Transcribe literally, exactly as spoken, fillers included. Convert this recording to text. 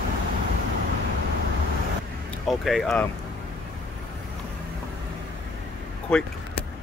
Okay, um, quick.